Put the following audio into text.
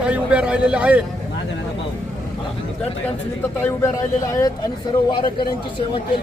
ताई उभ्या राहिलेल्या आहेत. त्या ठिकाणी सुनीताताई उभ्या राहिलेल्या आहेत आणि सर्व वारकऱ्यांची सेवा केली.